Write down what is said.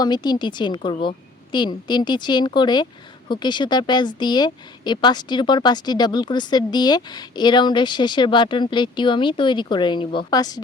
আমি তিনটি চেন করব। তিনটি চেন করে হুকে সুতার প্যাচ দিয়ে এই পাঁচটির উপর পাঁচটি ডাবল ক্রোশেট দিয়ে এ রাউন্ডের শেষের বাটন প্লেটটিও আমি তৈরি করে নিব। পাঁচটি।